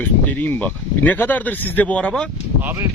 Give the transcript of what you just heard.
Göstereyim bak. Ne kadardır sizde bu araba? Abi.